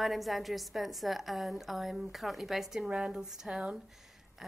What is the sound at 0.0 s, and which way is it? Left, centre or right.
A woman's voice, centre.